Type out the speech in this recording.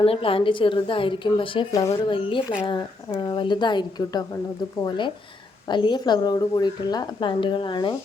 Plant ചെറുതായിരിക്കും, പക്ഷേ flower വലിയ വലുതായിരിക്കും കേട്ടോ. കണ്ടോ, അതുപോലെ വലിയ ഫ്ലവറോട് കൂടിയിട്ടുള്ള പ്ലാന്റുകളാണ്.